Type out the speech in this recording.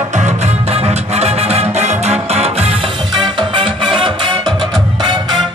(no speech)